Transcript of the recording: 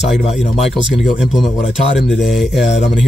Talking about, Michael's going to go implement what I taught him today, and I'm going to hear.